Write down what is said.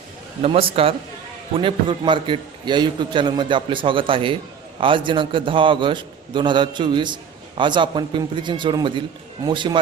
नमस्कार, Pune fruit market या YouTube चॅनलमध्ये आपले स्वागत आहे. आज दिनांक 10 ऑगस्ट 2024. आज आपण पिंपरी चिंचवडमधील मोशी.